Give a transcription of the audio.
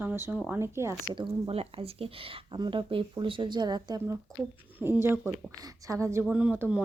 সঙ্গে সঙ্গে অনেকেই আসে, তখন বলে আজকে আমরা এই ফুলশয্যার রাতে আমরা খুব এনজয় করব, সারা জীবনের মতো মনে।